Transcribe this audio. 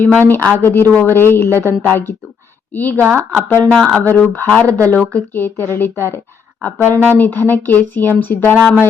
ಅಭಿಮಾನಿ ಆಗದಿರುವವರೇ ಇಲ್ಲದಂತಾಗಿತ್ತು. ಈಗ ಅಪರ್ಣಾ ಅವರು ಬಾರದ ಲೋಕಕ್ಕೆ ತೆರಳಿದ್ದಾರೆ. ಅಪರ್ಣಾ ನಿಧನಕ್ಕೆ ಸಿಎಂ ಸಿದ್ದರಾಮಯ್ಯ.